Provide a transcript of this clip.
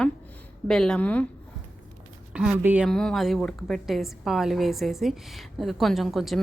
బెల్లము, బియ్యము అది ఉడకబెట్టేసి పాలు వేసేసి కొంచెం కొంచెం.